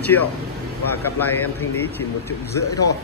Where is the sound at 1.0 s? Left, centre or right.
Centre.